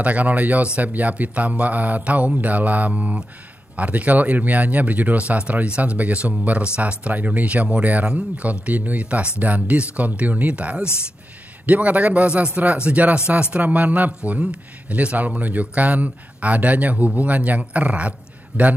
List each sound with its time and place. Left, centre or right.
0.0 s speech: right